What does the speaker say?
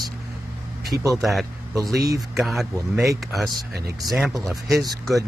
People that believe God will make us an example of His goodness.